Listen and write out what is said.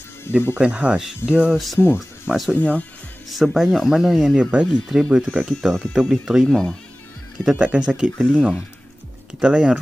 Dia bukan harsh, dia smooth. Maksudnya sebanyak mana yang dia bagi treble tu kat kita, kita boleh terima. Kita takkan sakit telinga. Kita layan.